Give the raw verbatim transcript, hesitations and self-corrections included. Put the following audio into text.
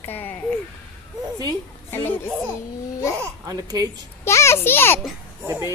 See? I'm in the zoo. On the cage? Yeah, I see it. The baby.